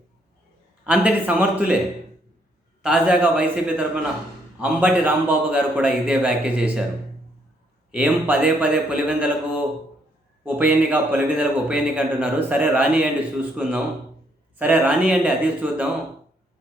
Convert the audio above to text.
అంతటి సమర్థులే. తాజాగా వైసీపీ తరఫున అంబటి రాంబాబు గారు కూడా ఇదే వ్యాఖ్య చేశారు. ఏం పదే పదే పులివెందులకు ఉప ఎన్నిక, పులివెందులకు ఉప ఎన్నిక అంటున్నారు, సరే రానియండి చూసుకుందాం, సరే రానియండి అది చూద్దాం.